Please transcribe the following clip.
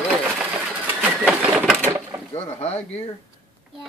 You got a high gear? Yeah.